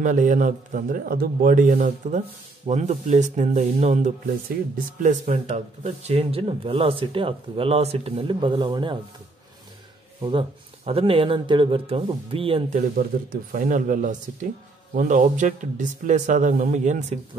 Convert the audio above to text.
ಮೇಲೆ ಏನಾಗ್ತದೆ ಅಂದರೆ ಅದು ಬಾಡಿ ಏನಾಗ್ತದೆ, ಒಂದು ಪ್ಲೇಸ್ನಿಂದ ಇನ್ನೊಂದು ಪ್ಲೇಸಿಗೆ ಡಿಸ್ಪ್ಲೇಸ್ಮೆಂಟ್ ಆಗ್ತದೆ, change in velocity ಆಗ್ತದೆ, ವೆಲಾಸಿಟಿನಲ್ಲಿ ಬದಲಾವಣೆ ಆಗ್ತದೆ, ಹೌದಾ? ಅದನ್ನ ಏನಂತೇಳಿ ಬರ್ತೀವಿ ಅಂದ್ರೆ ವಿ ಅಂತೇಳಿ ಬರ್ದಿರ್ತೀವಿ, ಫೈನಲ್ ವೆಲಾಸಿಟಿ. ಒಂದು ಆಬ್ಜೆಕ್ಟ್ ಡಿಸ್ಪ್ಲೇಸ್ ಆದಾಗ ನಮಗೆ ಏನು ಸಿಗ್ತದೆ?